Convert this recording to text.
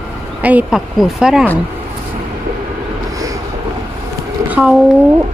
ไอ้ผักกูดฝรั่ง เขา